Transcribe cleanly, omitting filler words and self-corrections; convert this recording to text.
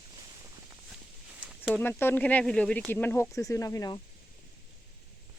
สวนมันต้นแค่แน่พี่เหลือไปได้กินมันหกซื้อๆเนาะพี่น้อง